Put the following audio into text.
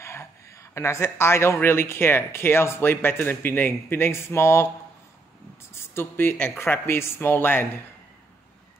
And I said, I don't really care. KL's way better than Penang. Penang's small, stupid and crappy small land.